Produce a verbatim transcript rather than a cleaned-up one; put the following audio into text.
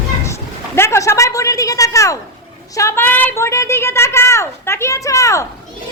দেখো, সবাই বোর্ডের দিকে তাকাও, সবাই বোর্ডের দিকে তাকাও। তাকিয়েছো?